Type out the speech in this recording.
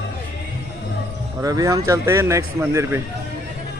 और अभी हम चलते हैं नेक्स्ट मंदिर पे।